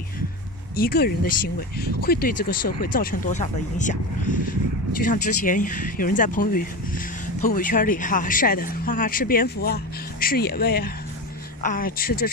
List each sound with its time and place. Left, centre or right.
0.7 s speech: left